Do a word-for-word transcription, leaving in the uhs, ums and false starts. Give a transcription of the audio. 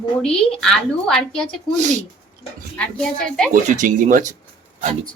বড়ি, আলু, আর কি আছে? কুঁদরি, আর কি আছে এতে? কচু, চিংড়ি মাছ, আলু।